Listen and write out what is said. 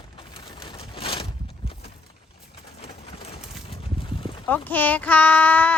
โอเคค่ะ